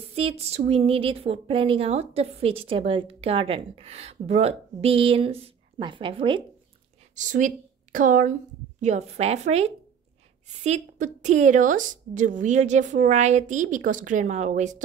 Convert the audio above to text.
Seeds we needed for planting out the vegetable garden. Broad beans, my favorite. Sweet corn, your favorite. Seed potatoes, the Wilja variety, because grandma always